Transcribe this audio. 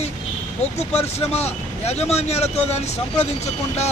బొగ్గు పరిశ్రమ యాజమాన్యాలతో కానీ సంప్రదించకుండా.